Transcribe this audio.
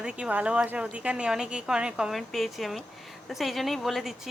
কি ভালোবাসার অধিকার নেই? অনেকেই অনেক কমেন্ট পেয়েছি আমি, তো সেই জন্যই বলে দিচ্ছি।